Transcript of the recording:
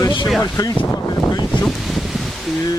Şevval kayınçom var benim kayınçom.